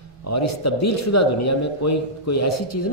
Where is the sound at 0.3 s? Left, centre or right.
Left.